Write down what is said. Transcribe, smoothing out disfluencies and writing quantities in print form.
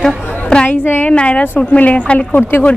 Price है Naira suit मिलेगा खाली कुर्ती।